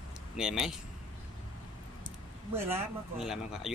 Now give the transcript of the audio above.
เหนื่อยไหม เมื่อยล้ามากกว่า เหนื่อยมากกว่าอายุ